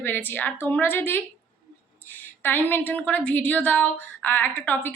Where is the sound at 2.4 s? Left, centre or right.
Left.